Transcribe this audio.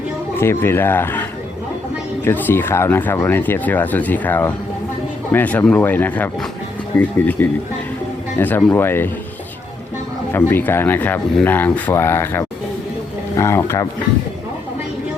เทพลีลา ชุดสีขาวนะครับวันนี้เทพเทวาชุดสีขาว แม่สำรวยนะครับ แม่สำรวย คำปีกลางนะครับ นางฟ้าครับ อ้าวครับ